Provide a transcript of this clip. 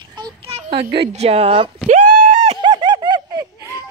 Oh, good job.